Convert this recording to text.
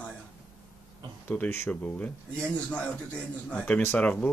Кто-то еще был, да? Я не знаю, вот это я не знаю. Ну, Комиссаров был?